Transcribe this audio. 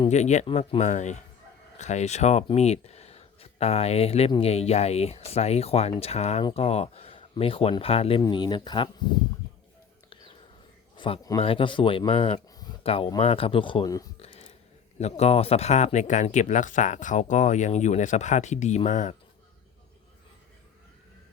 เยอะแยะมากมาย ใครชอบมีด สไตล์เล่มใหญ่ๆ ไซส์ควานช้างก็ไม่ควรพลาดเล่มนี้นะครับ ฝักไม้ก็สวยมาก เก่ามากครับทุกคน แล้วก็สภาพในการเก็บรักษาเขาก็ยังอยู่ในสภาพที่ดีมาก